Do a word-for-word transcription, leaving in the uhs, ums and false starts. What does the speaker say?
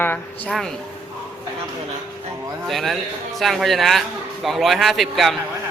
ชั่ง จากนั้นชั่งภาชนะ สองร้อยห้าสิบ กรัม